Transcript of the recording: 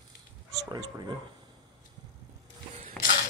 Sprays pretty good.